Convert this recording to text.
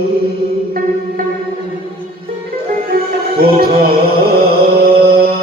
কোথায়?